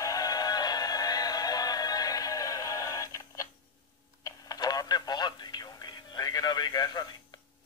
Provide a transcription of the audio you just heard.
तो आपने बहुत देखे होंगे, लेकिन अब एक ऐसा।